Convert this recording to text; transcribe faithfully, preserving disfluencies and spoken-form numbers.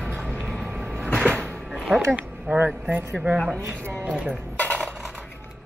Okay. All right. Thank you very much. Have a nice day. Okay.